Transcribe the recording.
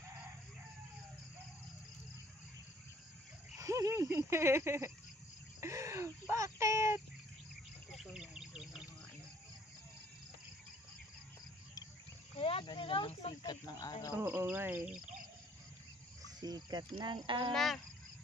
Bakit? So yan, doon ang mga ano. Ganda ng sikat ng araw. Oo nga eh. Sikat ng Mama.